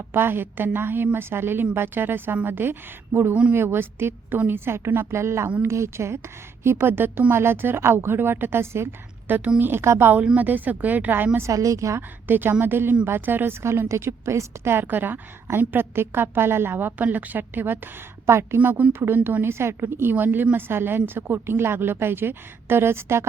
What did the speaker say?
आहेत त्यांना हे मसाले लिंबाच्या रसामध्ये बुडवून व्यवस्थित दोन्ही साईडून आपल्याला लावून घ्यायचे आहेत. ही पद्धत तुम्हाला जर अवघड वाटत असेल तर तुम्ही एका बाउलमध्ये सगळे ड्राय मसाले घ्या, त्याच्यामध्ये लिंबाचा रस घालून त्याची पेस्ट तयार करा आणि प्रत्येक कापाला लावा. पण लक्षात ठेवा, पाठीमागून पुढून दोन्ही साईडून इव्हनली मसाल्यांचं कोटिंग लागलं पाहिजे, तरच त्या.